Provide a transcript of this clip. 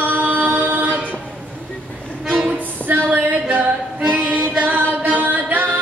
Тутсалэ-да, тыйдага-да.